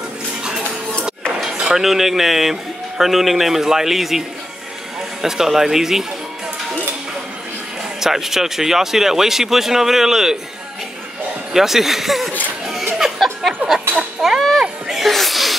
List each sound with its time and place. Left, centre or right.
1.6 s speech: centre
5.2 s speech: centre
8.0 s speech: centre
11.5 s speech: centre
12.9 s music: centre
13.9 s a sound: centre